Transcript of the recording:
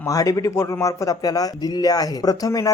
MahaDBT portal मार्फत आपल्याला दिलेल्या आहेत. प्रथम येणार.